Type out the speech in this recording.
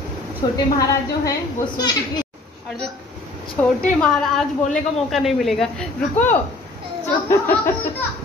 छोटे महाराज जो हैं वो सो चुके हैं और जो छोटे महाराज बोलने का मौका नहीं मिलेगा, रुको।